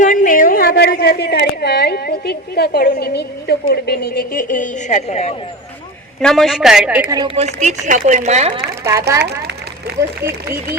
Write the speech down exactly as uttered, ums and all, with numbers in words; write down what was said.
জন্মেও আবারও যাতে তারে পাই, প্রতিজ্ঞা করো নিমিত্ত করবে নিজেকে এই সাধনা। নমস্কার। এখানে উপস্থিত সকল মা বাবা, উপস্থিত দিদি।